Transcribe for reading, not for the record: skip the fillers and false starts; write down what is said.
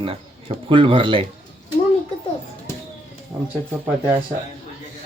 ना फुल भरलंय. मम्मी कसं? आमच्या चपात्या अशा.